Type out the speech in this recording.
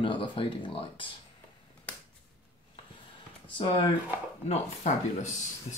The Fading Light. So, not fabulous. This